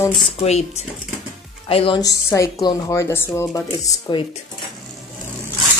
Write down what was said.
Scraped. I launched Cyclone hard as well, but it scraped.